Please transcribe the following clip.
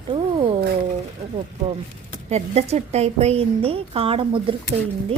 పెద్ద చెట్టు అయిపోయింది, కాడ ముదురుకుపోయింది.